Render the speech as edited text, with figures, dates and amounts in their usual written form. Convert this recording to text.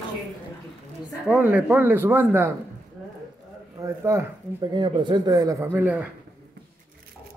Ponle, ponle su banda. Ahí está, un pequeño presente de la familia.